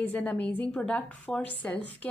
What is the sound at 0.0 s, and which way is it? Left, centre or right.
Speech, left.